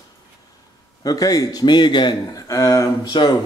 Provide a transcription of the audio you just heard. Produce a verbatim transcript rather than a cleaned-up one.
Okay, it's me again. Um, so.